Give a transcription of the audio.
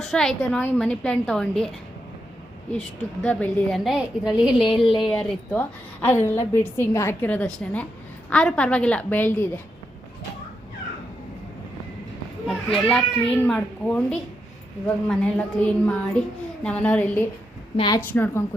ವರ್ಷ ಆಯ್ತೇನೋ ಈ money plant ತೊಗೊಂಡು, ಇಷ್ಟುದ್ದ ಬೆಳೆದಿದೆ. ಅಂದರೆ ಇದರಲ್ಲಿ ಲೇಯರ್ ಲೇಯರ್ ಇತ್ತು, ಅದನ್ನೆಲ್ಲ ಬಿಡಿಸಿ ಹಿಂಗೆ ಹಾಕಿರೋದಷ್ಟೇ. ಆದರೂ ಪರವಾಗಿಲ್ಲ, ಬೆಳೆದಿದೆ. ಮತ್ತು ಎಲ್ಲ ಕ್ಲೀನ್ ಮಾಡ್ಕೊಂಡು ಇವಾಗ ಮನೆಯೆಲ್ಲ ಕ್ಲೀನ್ ಮಾಡಿ, ನಮ್ಮನೆಯವ್ರು ಇಲ್ಲಿ ಮ್ಯಾಚ್ ನೋಡ್ಕೊಂಡು.